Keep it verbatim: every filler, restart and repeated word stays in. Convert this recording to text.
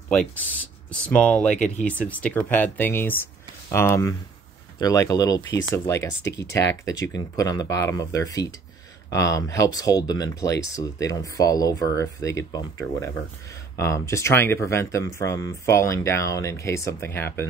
Like s- small like adhesive sticker pad thingies. Um, they're like a little piece of like a sticky tack that you can put on the bottom of their feet. Um, helps hold them in place so that they don't fall over if they get bumped or whatever. Um, just trying to prevent them from falling down in case something happens.